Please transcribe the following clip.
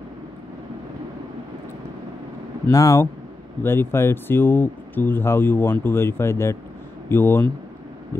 Now verify it's you, choose how you want to verify that you own.